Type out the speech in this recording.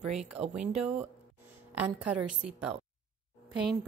Break a window and cut her seatbelt. Payne.